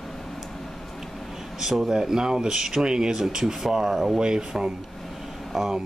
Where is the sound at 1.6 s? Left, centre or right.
Centre.